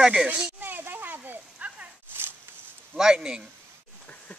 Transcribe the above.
Asparagus. They have it. Okay. Lightning.